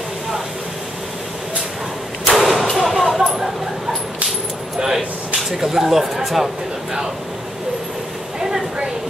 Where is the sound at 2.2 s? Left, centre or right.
Centre.